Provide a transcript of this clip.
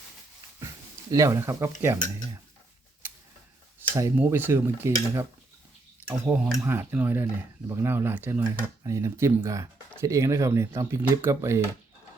แล้วนะครับกับแก้มนี่ ใส่หมูไปซื้อเมื่อกี้นะครับ เอาหัวหอมหาดจักหน่อยได้เลยบักนาวราดจักหน่อยครับ อันนี้น้ำจิ้มก็เฮ็ดเองนะครับนี่ตำพริกดิบกับไอ้